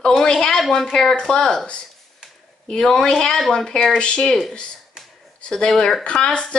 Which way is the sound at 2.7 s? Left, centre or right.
Centre.